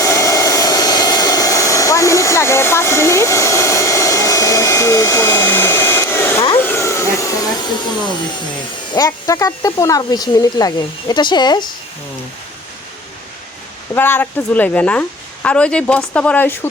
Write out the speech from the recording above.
কয় মিনিট লাগে? 5 মিনিট? হ্যাঁ, একটা কাটতে 15-20 মিনিট। একটা কাটতে 15-20 মিনিট লাগে। এটা শেষ। এবার আর একটা ঝুলাইবে না? আর ওই যে বস্তা ভরা ওই।